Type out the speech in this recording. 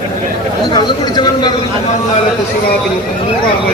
അത് കള്ളു കുടിച്ചവൻ പറഞ്ഞു.